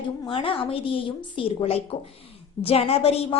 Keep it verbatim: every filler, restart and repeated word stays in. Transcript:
மன அமைதியையும் சீர்குலைக்கும். ஜனவரி.